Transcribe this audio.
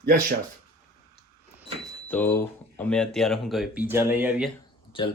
Yes, chef. તો અમે અત્યારે શું કહેવાય, પીઝા લઈ આવીએ. ચાલ.